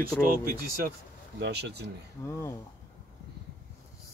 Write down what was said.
150 лошадиный.